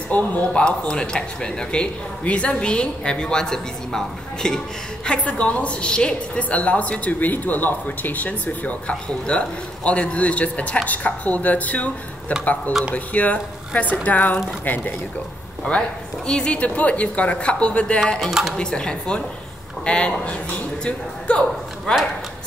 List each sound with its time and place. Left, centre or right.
0.1 s a woman's voice: left
0.5 s speech: centre
5.0 s a woman's voice: left